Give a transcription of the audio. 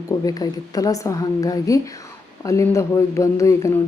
ಹೋಗ್ಬೇಕಾಗಿತ್ತಲ್ಲ, so ಹಾಗಾಗಿ ಅಲ್ಲಿಂದ ಹೋಗಿ ಬಂದು ಈಗ ನೋಡಿ.